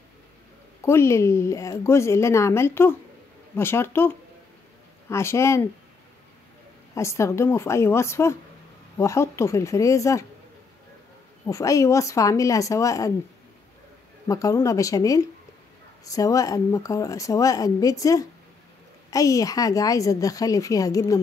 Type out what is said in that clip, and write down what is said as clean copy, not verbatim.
كل الجزء اللي أنا عملته بشرته عشان استخدمه في اي وصفة واحطه في الفريزر، وفي اي وصفة اعملها سواء مكرونة بشاميل، سواء بيتزا، اي حاجة عايزة تدخلي فيها جبنة.